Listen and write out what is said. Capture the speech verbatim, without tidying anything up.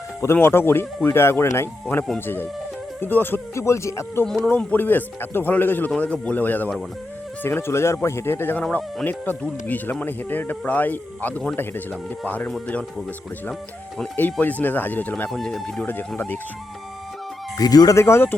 প্রথমে অটো করি, কুড়ি টাকা করে নেয়, ওখানে পৌঁছে যাই। কিন্তু সত্যি বলছি, এত মনোরম পরিবেশ, এত ভালো লেগেছিলো, তোমাদেরকে বলে বোঝাতে পারবো না। সেখানে চলে যাওয়ার পর হেঁটে হেঁটে যখন আমরা অনেকটা দূর গিয়েছিলাম, মানে হেঁটে হেঁটে প্রায় আধ ঘন্টা হেঁটেছিলাম, যে পাহাড়ের মধ্যে যখন প্রবেশ করেছিলাম তখন এই পজিশনে এসে হাজির হয়েছিলাম। এখন যে ভিডিওটা যেখানটা দেখছো, ভিডিওটা দেখে হয়তো।